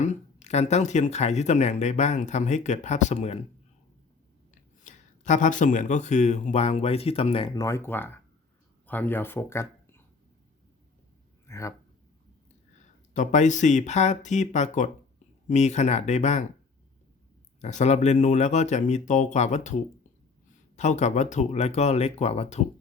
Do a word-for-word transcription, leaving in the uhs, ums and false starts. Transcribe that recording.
การตั้งเทียนไขที่ตำแหน่งใดบ้างทำให้เกิดภาพเสมือน ถ้าภาพเสมือนก็คือวางไว้ที่ตำแหน่งน้อยกว่าความยาวโฟกัสนะครับ ต่อไป สี่ ภาพที่ปรากฏมีขนาดใดบ้างสำหรับเลนส์นูนแล้วก็จะมีโตกว่าวัตถุ เท่ากับวัตถุและก็เล็กกว่าวัตถุ